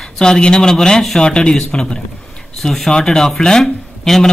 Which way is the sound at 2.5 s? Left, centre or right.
Centre.